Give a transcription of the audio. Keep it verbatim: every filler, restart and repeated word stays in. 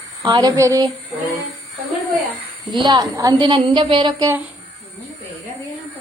ആരെ പേര്? ഇല്ല, എന്തിനാ എന്റെ പേരൊക്കെ?